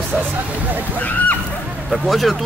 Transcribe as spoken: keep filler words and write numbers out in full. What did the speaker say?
Stazu. Također tu